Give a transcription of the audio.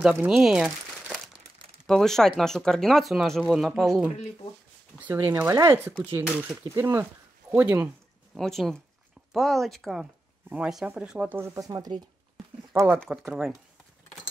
Удобнее повышать нашу координацию. У нас же вон на полу все время валяется куча игрушек. Теперь мы ходим очень... Палочка. Мася пришла тоже посмотреть. Палатку открывай.